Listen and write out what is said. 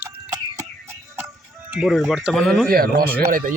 বড়ই ভর্তা বানানো। রস।